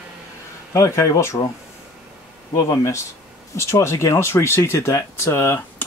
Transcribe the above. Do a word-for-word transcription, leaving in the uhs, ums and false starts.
Okay, what's wrong? What have I missed? Let's try this again. I just reseated that uh,